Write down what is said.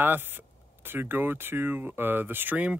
Path to go to the stream.